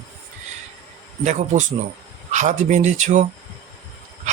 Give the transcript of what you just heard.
দেখো প্রশ্ন, হাত বেঁধেছ।